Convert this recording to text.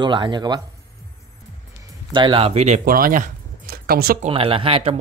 Lại nha các bác. Đây là vị điệp của nó nha. Công suất con này là 200.